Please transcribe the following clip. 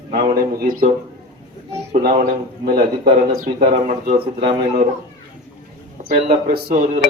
ಚುನಾವಣೆ ಮುಗೀತು. ಚುನಾವಣೆ ಮೇಲೆ ಅಧಿಕಾರನ ಸ್ವೀಕಾರ ಮಾಡಿದ್ರು ಸಿದ್ದರಾಮಯ್ಯನವರು. ಎಲ್ಲ ಪ್ರೆಸ್ ಅವರು.